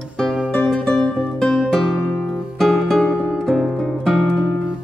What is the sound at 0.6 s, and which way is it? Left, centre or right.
Music, centre.